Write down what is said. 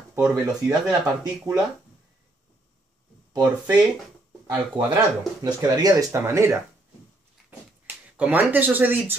por velocidad de la partícula por c al cuadrado. Nos quedaría de esta manera. Como antes os he dicho,